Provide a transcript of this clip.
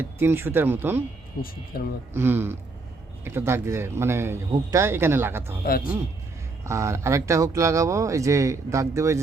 3 সুতের মতন। সুতার মতো। একটা দাগ দিতে, মানে হুকটা এখানে লাগাতে হবে। আচ্ছা। আর আরেকটা হুক লাগাবো, এই যে দাগ দেবো, এই।